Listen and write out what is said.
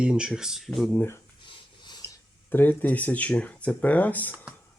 Інших слюдних. 3000 CPS.